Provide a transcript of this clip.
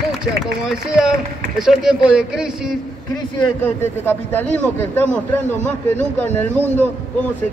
Lucha, como decía, son tiempos de crisis, crisis de capitalismo que está mostrando más que nunca en el mundo cómo se